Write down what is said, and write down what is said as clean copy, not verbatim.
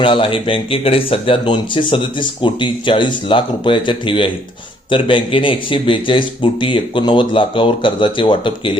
मिळाला आहे. बँकेकडे सध्या 237 कोटी 40 लाख रुपयाच्या ठेवी आहेत, तर बँकेने 142 कोटी 89 लाखावर कर्जाचे वाटप केले.